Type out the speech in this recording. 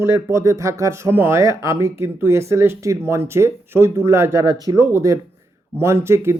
পদে থাকার সময় আমি কিন্তু এসএলএসটির মঞ্চে শহীদুল্লাহ যারা ছিল ওদের মঞ্চে কিন্তু।